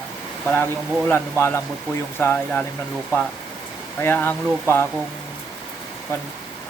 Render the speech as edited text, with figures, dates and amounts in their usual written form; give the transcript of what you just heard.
Palagi umuulan, lumalambot po yung sa ilalim ng lupa. Kaya ang lupa kung